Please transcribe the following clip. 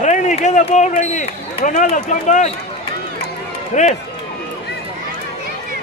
Rainy, get the ball, Rainy. Ronaldo, come back. Chris.